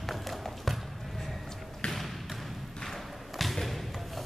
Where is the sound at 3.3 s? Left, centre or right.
Centre.